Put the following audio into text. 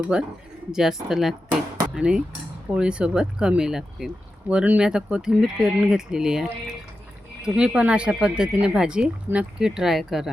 जास्त लागते आणि पोळीसोबत कमी लागते. वरून मी आता कोथिंबीर पेरून घेतलेली आहे. तुम्ही पण अशा पद्धतीने भाजी नक्की ट्राय करा.